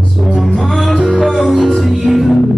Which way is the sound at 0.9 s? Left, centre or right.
Centre.